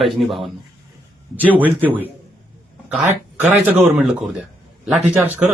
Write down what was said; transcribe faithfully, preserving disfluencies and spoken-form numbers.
करायची नाही भावांनो. जे होईल ते होईल. काय करायचं गव्हर्नमेंटला करू द्या. लाठीचार्ज कर.